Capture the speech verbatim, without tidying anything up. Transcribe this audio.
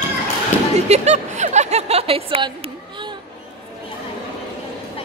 Hej sådan.